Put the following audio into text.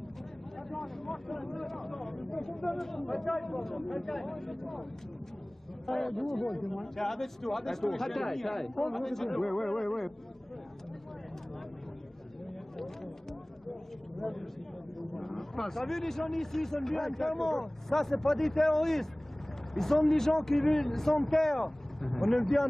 T'as vu les gens ici, ils sont bien tellement. Ça, c'est pas des terroristes. Ils sont des gens qui vivent sans terre. On aime bien.